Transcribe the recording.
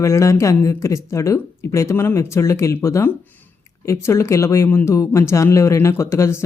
వెళ్ళడానికి అంగీకరిస్తాడు. ఇప్పుడైతే మనం ఎపిసోడ్లోకి వెళ్ళిపోదాం. ఎపిసోడ్లోకి వెళ్ళబోయే ముందు మన ఛానల్ ఎవరైనా కొత్తగా చూస్తున్న